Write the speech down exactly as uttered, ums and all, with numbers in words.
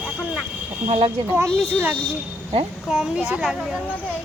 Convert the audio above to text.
এখন না। এখন ভালো লাগছে না? কম নিচু লাগছে। হ্যাঁ। কম নিচু লাগছে।